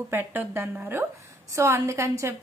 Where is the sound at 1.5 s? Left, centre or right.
Right.